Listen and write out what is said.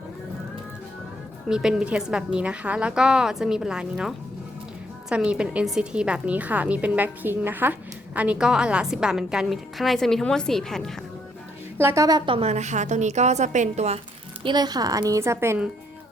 มีเป็น BTS แบบนี้นะคะ แล้วก็จะมีเป็นลายนี้เนาะ จะมีเป็น NCT แบบนี้ค่ะ มีเป็น Blackpink นะคะ อันนี้ก็อันละ 10 บาทเหมือนกัน มีข้างในจะมีทั้งหมด 4 แผ่นค่ะ แล้วก็แบบต่อมานะคะ ตัวนี้ก็จะเป็นตัวนี่เลยค่ะ อันนี้จะเป็น